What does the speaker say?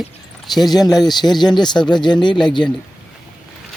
Share చేయండి, like share చేయండి, subscribe చేయండి, లైక్ చేయండి.